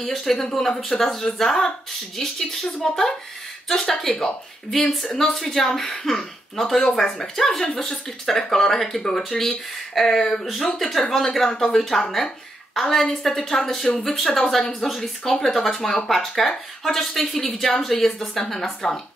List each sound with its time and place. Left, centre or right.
0.0 s speech: centre
7.6 s speech: left
10.1 s speech: left
10.8 s speech: centre